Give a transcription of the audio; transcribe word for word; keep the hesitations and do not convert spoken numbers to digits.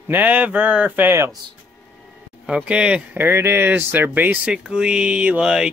Never fails. Okay, there it is. They're basically like